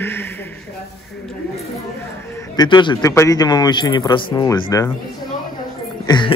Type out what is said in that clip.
Ты тоже, ты, по-видимому, еще не проснулась, да?